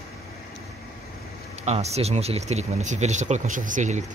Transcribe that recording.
ال siège مش électrique، ما في باليش نقول لكم شوفوا ال siège électrique.